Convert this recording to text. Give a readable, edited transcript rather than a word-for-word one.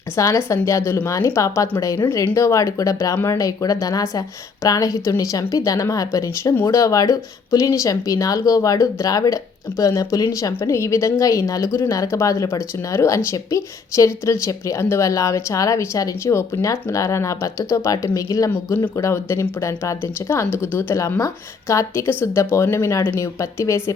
స్నాన సంధ్యాదులు మాని పాపాత్ముడైన. రెండోవాడు కూడా బ్రాహ్మణుడై కూడా ధనాశ ప్రాణహితుడిని చంపి ధనమపహరించును. మూడోవాడు పులిని చంపి, నాలుగోవాడు ద్రావిడ పులిని చంపెను. ఈ విధంగా ఈ నలుగురు నరకబాధలు పడుచున్నారు అని చెప్పి చరిత్రలు చెప్పి. అందువల్ల ఆమె చాలా విచారించి, ఓ పుణ్యాత్ములారా, నా భర్తతో పాటు మిగిలిన ముగ్గురును కూడా ఉద్ధరింపుడు అని ప్రార్థించగా, అందుకు దూతల, అమ్మ, కార్తీక శుద్ధ పౌర్ణమి నాడు నీవు పత్తి వేసే